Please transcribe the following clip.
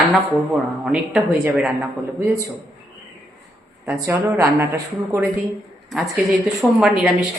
রান্না করবো না, অনেকটা হয়ে যাবে রান্না করলে, বুঝেছো? তা চলো রান্নাটা শুরু করে দিই। আজকে যেহেতু সোমবার নিরামিষ।